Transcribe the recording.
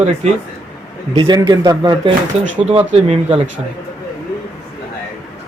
একটি ডিজাইন কিন্তু আপনারা পেয়ে যাচ্ছেন শুধুমাত্র এই মিম কালেকশনে।